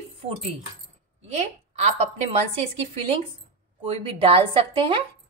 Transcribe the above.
फूटी। ये आप अपने मन से इसकी फीलिंग्स कोई भी डाल सकते हैं।